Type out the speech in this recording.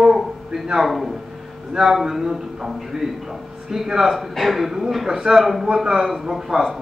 Підняв вулик, зняв минуту, там, дві, там. Скільки раз підходив до вулика, вся робота з бакфастом.